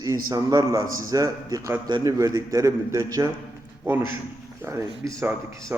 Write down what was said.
İnsanlarla size dikkatlerini verdikleri müddetçe konuşun. Yani bir saat, 2 saat.